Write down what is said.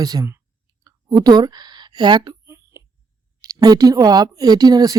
হয়েছে? উত্তর, Act 18 of 18।